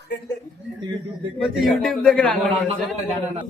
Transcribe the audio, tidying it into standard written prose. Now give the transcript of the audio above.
বলছি ইউটিউব দেখে রান্না করতে জানে না।